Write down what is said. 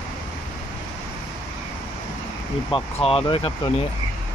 มีปลอกคอด้วยครับตัวนี้